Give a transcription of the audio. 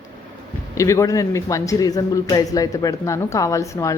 ఇవి కూడా నేను మీకు మంచి రీజనబుల్ ప్రైస్లో అయితే పెడుతున్నాను. కావాల్సిన వాళ్ళు.